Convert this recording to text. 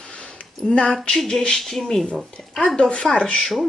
na 30 minut. A do farszu